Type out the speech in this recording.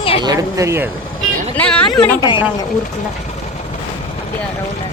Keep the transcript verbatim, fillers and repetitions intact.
எடுக்க தெரியாது. நான் ஆன் பண்ணிட்டேன். இப்படிலாம் பண்ணுறாங்க ஊருக்குள்ளே. அப்படியா? ரவுண்டா.